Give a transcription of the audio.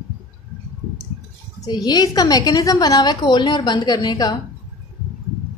अच्छा, ये इसका मैकेनिज्म बना हुआ है खोलने और बंद करने का।